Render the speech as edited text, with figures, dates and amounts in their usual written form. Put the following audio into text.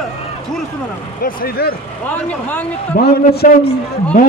Маңғыттан.